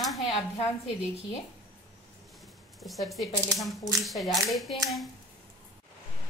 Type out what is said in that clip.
है, आप ध्यान से देखिए। तो सबसे पहले हम पूरी सजा लेते हैं।